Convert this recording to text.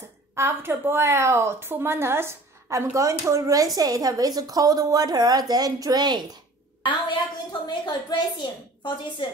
After boil 2 minutes, I'm going to rinse it with cold water, then drain it. Now we are going to make a dressing for this.